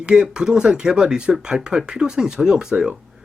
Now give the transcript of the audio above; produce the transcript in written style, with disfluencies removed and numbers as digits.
이게 부동산 개발 이슈를 발표할 필요성이 전혀 없어요.